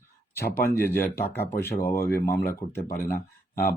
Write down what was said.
ছাপান যে টাকা পয়সার অভাবে মামলা করতে পারে না।